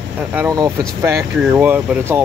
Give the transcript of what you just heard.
I don't know if it's factory or what, but it's all